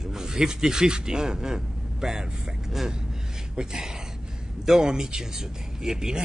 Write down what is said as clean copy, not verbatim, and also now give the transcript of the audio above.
50-50. Perfect. Uite, 2500. E bine?